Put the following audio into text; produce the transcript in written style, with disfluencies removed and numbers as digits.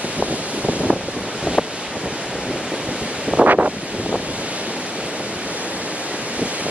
(no speech)